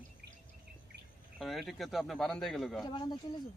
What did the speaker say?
কারণ এটিকে তো আপনার বারান্দায় গেল গা। এটা বারান্দায় চলে যাবে।